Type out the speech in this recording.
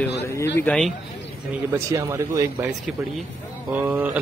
हो रहा है। ये भी गाय यानी कि बच्चियाँ हमारे को 1.22 की पड़ी है और।